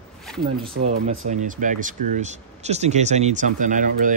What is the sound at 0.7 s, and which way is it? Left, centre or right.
Speech, right.